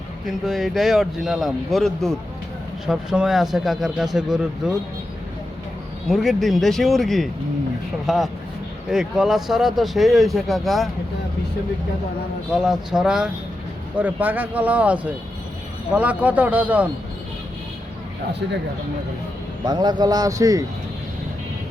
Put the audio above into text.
কিন্তু এইটাই অরিজিনাল আম। গরুর দুধ সব সময় আছে কাকার কাছে, গরুর দুধ, মুরগির ডিম, দেশি মুরগি। বাহ, এই কলা ছড়া তো সেই হয়েছে কাকা। এটা বিশ্ববিখ্যাত আনারস। কলা ছড়া, পরে পাকা কলাও আছে। কলা কত ডজন? 80 টাকা বাংলা কলা। বাংলা কলা 80।